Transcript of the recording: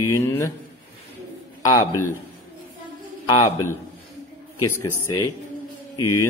Une able. Able. Qu'est-ce que c'est?